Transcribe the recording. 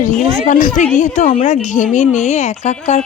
Reels বানাতে গিয়ে তো আমরা ঘেমে নিয়ে একাকার।